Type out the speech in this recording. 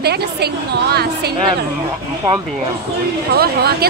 俾一個姓我啊，姓得㗎啦。唔方便啊，唔會。好啊好啊，幾